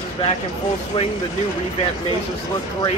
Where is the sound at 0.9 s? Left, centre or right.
Left.